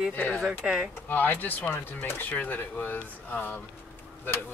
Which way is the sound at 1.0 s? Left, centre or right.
Left.